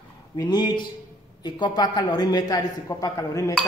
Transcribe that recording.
We need a copper calorimeter. This is a copper calorimeter.